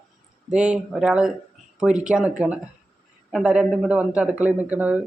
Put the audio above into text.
ദേ ഒരാൾ പൊരിക്കാൻ നിൽക്കുകയാണ്. കണ്ട, രണ്ടും കൂടെ വന്നിട്ട് അടുക്കളയിൽ നിൽക്കണത്.